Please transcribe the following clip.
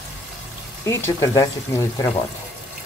I 40 ml vode.